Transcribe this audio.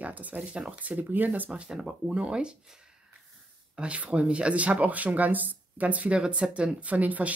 Ja, das werde ich dann auch zelebrieren. Das mache ich dann aber ohne euch. Aber ich freue mich. Also ich habe auch schon ganz, ganz viele Rezepte von den verschiedenen.